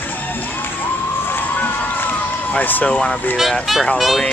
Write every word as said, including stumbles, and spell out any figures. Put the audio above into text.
I so want to be that for Halloween.